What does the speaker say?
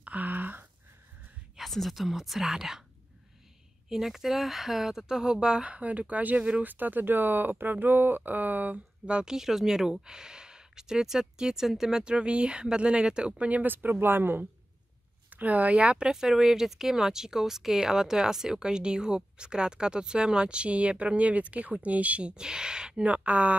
A já jsem za to moc ráda. Jinak teda tato houba dokáže vyrůstat do opravdu velkých rozměrů. 40 cm bedly najdete úplně bez problémů. Já preferuji vždycky mladší kousky, ale to je asi u každých hub. Zkrátka to, co je mladší, je pro mě vždycky chutnější. No a